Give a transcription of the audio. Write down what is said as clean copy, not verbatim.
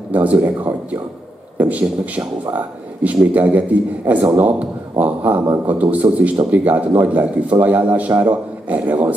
De az öreg hagyja. Nem sietnek sehová. Ismételgeti, ez a nap a Hámán Kató szocialista brigád nagylelkű felajánlására erre van.